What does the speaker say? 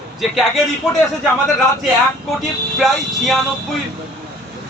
যে ক্যাগের রিপোর্টে এসেছে আমাদের রাজ্যে 1 কোটি প্রায় 96।